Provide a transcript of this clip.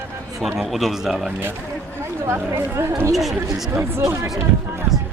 Formou odovzdávania toho, čo človek získal počas osobnej formácie.